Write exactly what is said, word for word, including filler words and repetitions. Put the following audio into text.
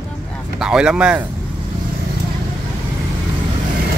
Tội lắm á.